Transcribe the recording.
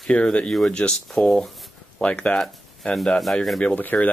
here that you would just pull like that, and now you're going to be able to carry that.